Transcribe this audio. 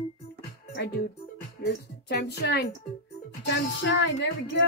Alright, dude. Your time to shine. It's your time to shine. There we go.